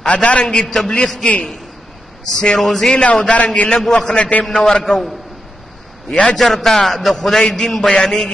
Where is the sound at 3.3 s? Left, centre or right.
Left.